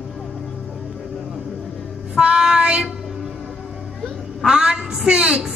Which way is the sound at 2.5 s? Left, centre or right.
Right.